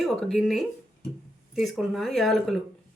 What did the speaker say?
ఒక గిన్నె తీసుకుంటున్నాను. యాలకులు.